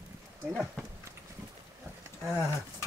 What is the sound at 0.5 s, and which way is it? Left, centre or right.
Speech, centre.